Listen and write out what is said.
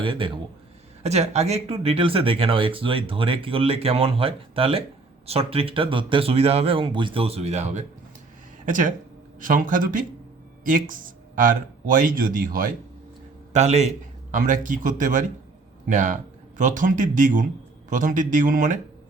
আগে দেখবো। আচ্ছা, আগে একটু ডিটেলসে দেখে নাও এক্স ওয়াই ধরে কী করলে কেমন হয়, তাহলে শর্ট ট্রিক্সটা ধরতে সুবিধা হবে এবং বুঝতেও সুবিধা হবে। আচ্ছা, সংখ্যা দুটি এক্স আর ওয়াই যদি হয় তাহলে আমরা কি করতে পারি না, প্রথমটির দ্বিগুণ মানে